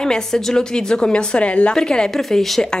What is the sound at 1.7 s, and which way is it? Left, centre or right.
Speech, centre.